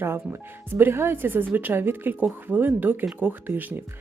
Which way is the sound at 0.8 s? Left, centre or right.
Right.